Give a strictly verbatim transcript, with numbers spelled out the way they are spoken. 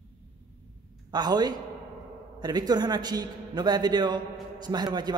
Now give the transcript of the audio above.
Ahoj, tady Viktor Hanačík, nové video z Maherova divadla.